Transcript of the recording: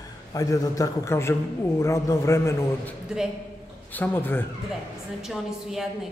Ajde da tako kažem, u radnom vremenu od... Dve. Samo dve? Dve. Znači oni su jedna i